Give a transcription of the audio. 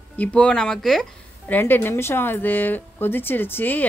இப்போது நமக்கு 2 நிமிஷம் இது கொதிச்சிருச்சு.